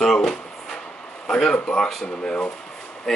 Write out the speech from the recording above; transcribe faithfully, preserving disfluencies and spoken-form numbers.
So, I got a box in the mail.